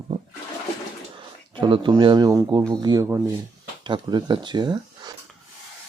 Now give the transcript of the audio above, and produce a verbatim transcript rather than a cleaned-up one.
চলো তুমি আমি ওম করবো গিয়ে ওখানে ঠাকুরের কাছে। হ্যাঁ।